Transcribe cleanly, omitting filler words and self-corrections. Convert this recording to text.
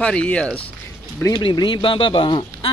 Farias. Blim, blim, blim, bam, bam, bam.